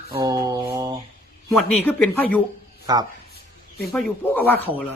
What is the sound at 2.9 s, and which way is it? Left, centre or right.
Mantra, centre.